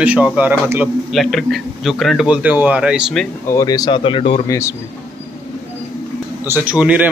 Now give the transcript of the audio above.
Shock आ रहा है, मतलब इलेक्ट्रिक जो करंट बोलते हैं वो आ रहा है इसमें, और ये साथ वाले डोर में इसमें। तो उसे छू नहीं रहे।